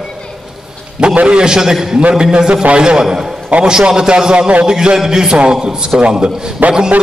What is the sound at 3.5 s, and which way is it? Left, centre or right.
Speech, right.